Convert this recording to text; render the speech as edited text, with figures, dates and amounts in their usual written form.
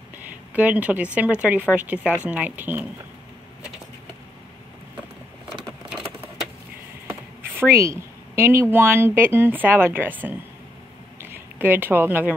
Good until December 31st, 2019. Free. Any one bitten salad dressing. Good till November.